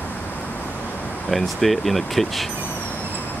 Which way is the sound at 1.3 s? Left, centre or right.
Centre.